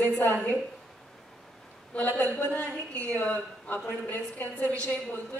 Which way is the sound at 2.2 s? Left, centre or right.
Left.